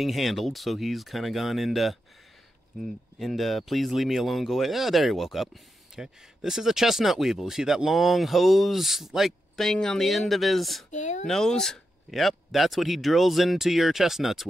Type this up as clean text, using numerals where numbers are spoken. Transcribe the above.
Handled, so he's kind of gone into please leave me alone, go away. Ah, there he woke up. Okay, this is a chestnut weevil. See that long hose-like thing on the end of his nose? Yep, that's what he drills into your chestnuts.